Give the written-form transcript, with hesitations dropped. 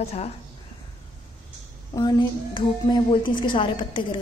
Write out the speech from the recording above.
था, उन्होंने धूप में बोलती इसके सारे पत्ते गिर।